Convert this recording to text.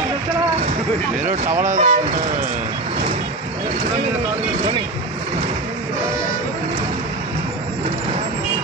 మీరు టవల్.